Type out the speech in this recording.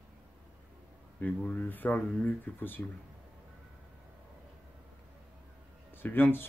J'ai voulu faire le mieux que possible. C'est bien de se